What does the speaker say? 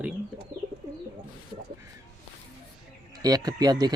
এই একটা পেয়ার দেখে।